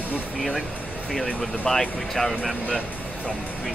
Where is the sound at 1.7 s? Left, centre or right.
Centre.